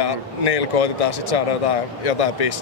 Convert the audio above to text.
Ja niillä koitetaan sitten saada jotain.